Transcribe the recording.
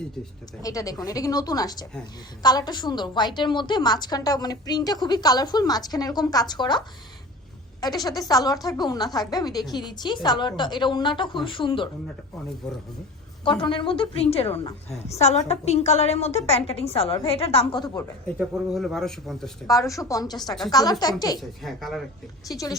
এই ড্রেসটা দেখেন। এটা দেখুন, এটা কি নতুন আসছে? হ্যাঁ, নতুন। কালারটা সুন্দর, হোয়াইটের মধ্যে মাঝখানটা মানে প্রিন্টটা খুবই কালারফুল, মাঝখানে এরকম কাজ করা। এটার সাথে সালোয়ার থাকবে, ওড়না থাকবে। আমি দেখিয়ে দিচ্ছি সালোয়ারটা। এটা ওড়নাটা খুব সুন্দর। ওড়নাটা অনেক বড় হবে। কটনের মধ্যে প্রিন্টের ওড়না। হ্যাঁ। সালোয়ারটা পিঙ্ক কালারের মধ্যে প্যান্ট কাটিং সালোয়ার। ভাই, এটার দাম কত পড়বে? এটা পড়বে হলো 1250 টাকা। 1250 টাকা। কালারটা একটাই? হ্যাঁ, কালার একটাই। 46।